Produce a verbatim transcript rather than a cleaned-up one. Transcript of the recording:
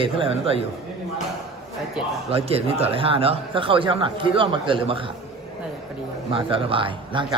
เท่าไหร่มันต่อยอยู่ ร้อยเจ็ด ร้อยเจ็ดนี่ต่อร้อยห้าเนาะถ้าเข้าชั่งน้ำหนักคิดว่ามาเกินหรือมาขาด น่าจะพอดีครับ มาสบายร่างกาย